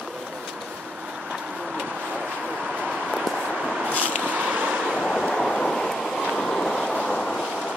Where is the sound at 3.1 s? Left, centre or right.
Centre.